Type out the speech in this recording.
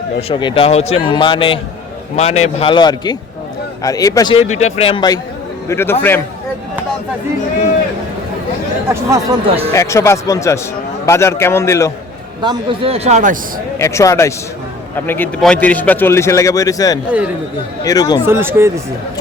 দর্শক, এটা হচ্ছে মানে মানে ভালো আর কি। আর এই পাশে এই দুইটা ফ্রেম ভাই, দুইটা তো ফ্রেম। 105 50। 105 50। বাজার কেমন দিল? দাম কইছে 128। 128। আপনি কি 35 বা 40-এ লেগে বইরেছেন? এরকম। 40 করে দিছি।